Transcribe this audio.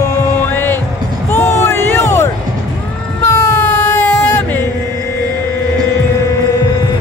For your Miami.